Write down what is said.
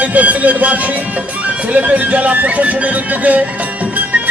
সিলেটবাসী, সিলেটের জেলা প্রশাসনের উদ্যোগে।